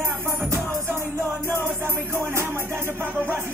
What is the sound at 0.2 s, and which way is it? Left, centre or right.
Music, right.